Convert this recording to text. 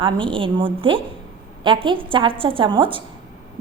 আমি এর মধ্যে 1/4 চা চামচ।